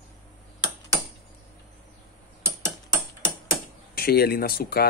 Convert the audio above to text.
Cheia ali na sucata.